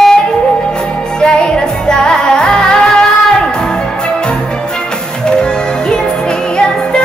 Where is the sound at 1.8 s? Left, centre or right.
Centre.